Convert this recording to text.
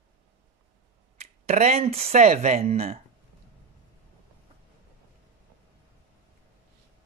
Trent Seven.